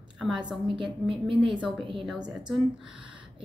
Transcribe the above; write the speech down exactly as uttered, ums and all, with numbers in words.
Ama zong mi get mi, mi nei zo be hi lo ze chun.